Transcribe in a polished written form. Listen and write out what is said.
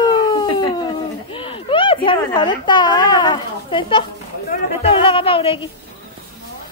와, 지안이 잘했다. 됐어? 됐어, 올라가봐, 우리 애기.